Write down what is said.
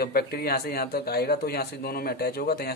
Bacteria यहाँ से यहाँ तक आएगा तो यहाँ से दोनों में अटैच होगा, तो यहाँ।